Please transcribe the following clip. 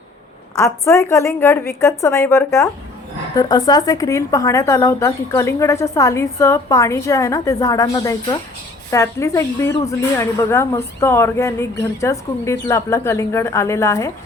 आजचं हे कलिंगड विकतचं नाही बरं का. तर असाच एक रील पाहण्यात आला होता की कलिंगडाच्या सालीचं पाणी जे आहे ना ते झाडांना द्यायचं. त्यातलीच एक बी रुजली आणि बघा मस्त ऑर्गॅनिक घरच्याच कुंडीतला आपला कलिंगड आलेला आहे.